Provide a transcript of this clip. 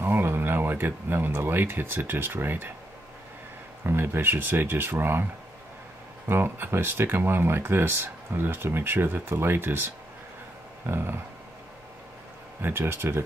All of them now. I get now when the light hits it just right. Or maybe I should say just wrong. Well, if I stick them on like this, I'll just have to make sure that the light is adjusted.